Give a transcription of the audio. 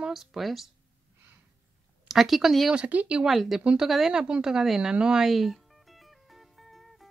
Pues aquí cuando lleguemos aquí, igual, de punto cadena a punto cadena, no hay.